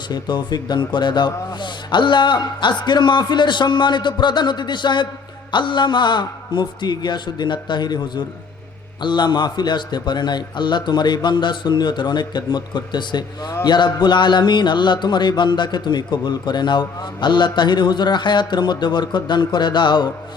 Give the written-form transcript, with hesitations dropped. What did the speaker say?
সে তৌফিক দান করে দাও। আল্লাহ আজকের মাহফিলের সম্মানিত প্রধান অতিথি সাহেব আল্লামা মুফতি গিয়াসউদ্দিন আত-তাহেরী হুজুর আল্লাহ মাহফিলে আসতে পারে নাই। আল্লাহ তোমার এই বান্দা সুন্নিয়তের অনেক খেদমত করতেছে। ইয়া রাব্বুল আলামিন, আল্লাহ তোমার এই বান্দাকে তুমি কবুল করে নাও। আল্লাহ তাহির হুজুরের হায়াতের মধ্যে বরকত দান করে দাও।